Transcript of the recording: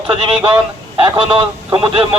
মৎস্যজীবীগণ এখনো সমুদ্রের।